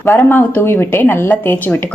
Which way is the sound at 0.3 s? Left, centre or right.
Left.